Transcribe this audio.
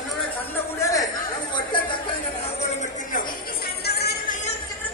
ശണ്ട കൂടിയാലേ നമുക്ക് ഒറ്റ ചക്രം.